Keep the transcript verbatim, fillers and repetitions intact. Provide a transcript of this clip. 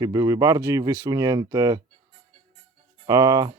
Były bardziej wysunięte, a